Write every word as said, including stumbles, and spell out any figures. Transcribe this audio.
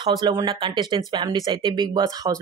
House లో ఉన్న contestants families అయితే big boss house.